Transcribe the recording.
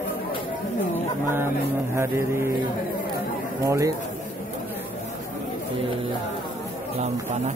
Menghadiri Maulid di Lampanah.